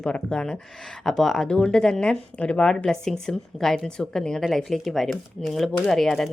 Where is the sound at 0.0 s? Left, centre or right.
Centre.